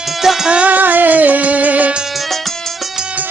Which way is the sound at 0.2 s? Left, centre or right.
Centre.